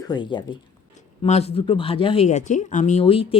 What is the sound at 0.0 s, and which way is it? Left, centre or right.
Speech, centre.